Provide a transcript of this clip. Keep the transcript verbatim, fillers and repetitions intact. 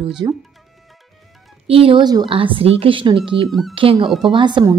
రోజు ఈరోజు ఆ శ్రీకృష్ణునికి ముఖ్యంగా ఉపవాసం.